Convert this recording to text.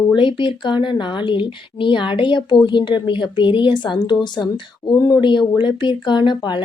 உழைப்பிற்கான நாளில் நீ அடையப் போகின்ற மிக பெரிய சந்தோஷம் உன்னுடைய உழைப்பிற்கான பலன்.